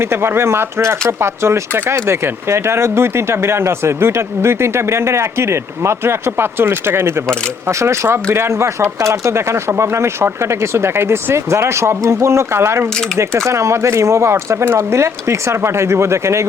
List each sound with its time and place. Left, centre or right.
0.0 s speech: right